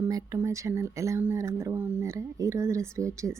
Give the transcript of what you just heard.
Back to my channel. ఎలా ఉన్నారు? అందరూ బాగున్నారా? ఈరోజు రెసిపీ వచ్చేసి